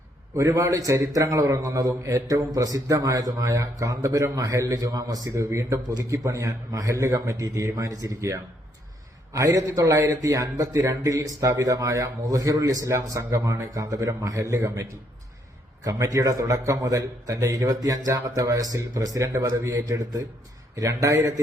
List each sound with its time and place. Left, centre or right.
0.3 s a man's voice: right